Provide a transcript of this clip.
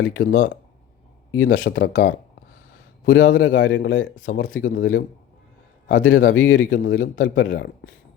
പാലിക്കുന്ന ഈ നക്ഷത്രക്കാർ പുരാതന കാര്യങ്ങളെ സമർത്ഥിക്കുന്നതിലും അതിനെ നവീകരിക്കുന്നതിലും തൽപരരാണ്.